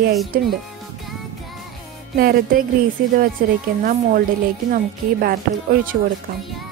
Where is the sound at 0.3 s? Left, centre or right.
Right.